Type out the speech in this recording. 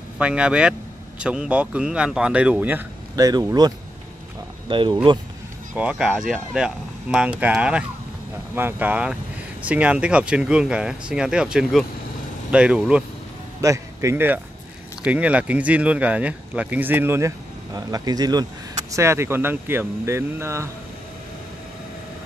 Phanh ABS, chống bó cứng an toàn đầy đủ nhé. Đầy đủ luôn. Đầy đủ luôn. Có cả gì ạ? Đây ạ, mang cá này. Mang cá này. Xi nhan tích hợp trên gương cả, xi nhan tích hợp trên gương. Đầy đủ luôn. Đây, kính đây ạ. Kính này là kính zin luôn cả nhé, là kính zin luôn nhé. Là kính zin luôn. Xe thì còn đăng kiểm đến.